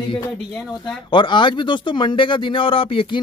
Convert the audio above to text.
जी। तरीके का डिजाइन होता है। और आज भी दोस्तों मंडे का दिन है और आप यकीन।